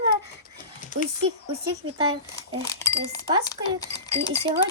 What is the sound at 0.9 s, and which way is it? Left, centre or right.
Speech, centre.